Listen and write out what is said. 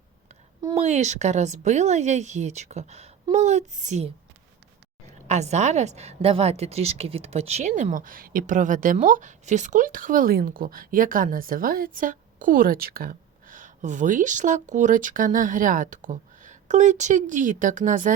Мишка розбила яєчко. Молодці! А зараз давайте трішки відпочинемо і проведемо фізкульт-хвилинку, яка називається «Курочка». Вийшла курочка на грядку, кличе діток на